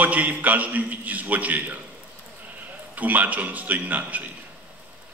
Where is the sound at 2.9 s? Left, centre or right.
Right.